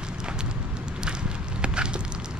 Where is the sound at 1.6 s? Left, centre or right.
Right.